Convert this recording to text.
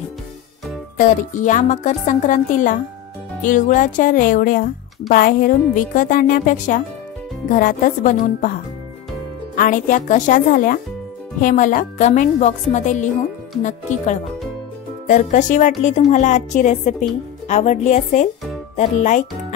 तर या मकर संक्रांतीला तिळगुळाच्या रेवड्या बाहेरून विकत आणण्यापेक्षा घरातच बनवून पहा आणि त्या कशा झाल्या हे मला कमेंट बॉक्समध्ये लिहून नक्की कळवा. तर कशी वाटली तुम्हाला आजची रेसिपी? आवडली असेल तर लाईक.